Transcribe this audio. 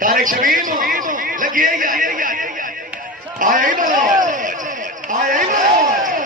طارق شمیم لگی ہے یار۔ آیا ہی بلوچ، آیا ہی بلوچ۔